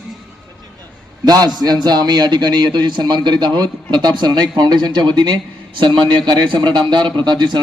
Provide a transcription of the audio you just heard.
दास यांचा आम्ही या ठिकाणी यथोचित सन्मान करीत आहोत. प्रताप सरनाईक फाउंडेशनच्या वतीने सन्मान्य कार्यसम्राट आमदार प्रतापजी.